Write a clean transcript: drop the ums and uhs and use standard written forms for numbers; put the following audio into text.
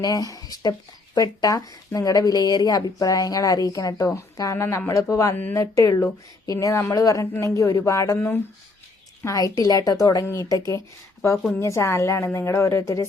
പിന്നെ ഇഷ്ടപ്പെട്ട നിങ്ങളുടെ വിലയേറിയ അഭിപ്രായങ്ങൾ അറിയിക്കണം കേട്ടോ. കാരണം നമ്മളിപ്പോൾ വന്നിട്ടേ ഉള്ളൂ. പിന്നെ നമ്മൾ പറഞ്ഞിട്ടുണ്ടെങ്കിൽ ഒരുപാടൊന്നും ആയിട്ടില്ല കേട്ടോ തുടങ്ങിയിട്ടൊക്കെ. അപ്പോൾ കുഞ്ഞു ചാനലാണ്. നിങ്ങളുടെ ഓരോരുത്തരുടെ.